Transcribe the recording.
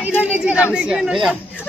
इधर देखिए ना।